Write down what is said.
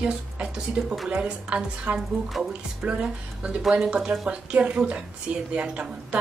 A estos sitios populares Andes Handbook o Wikiexplora, donde pueden encontrar cualquier ruta, si es de alta montaña.